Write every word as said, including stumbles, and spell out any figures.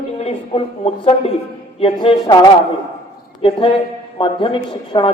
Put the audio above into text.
English school Muchandi येथे शाळा आहे. येथे माध्यमिक शिक्षणाची.